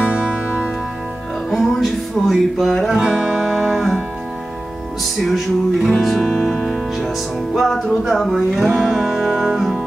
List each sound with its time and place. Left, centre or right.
1.5 s music: centre
3.0 s music: centre
5.2 s music: centre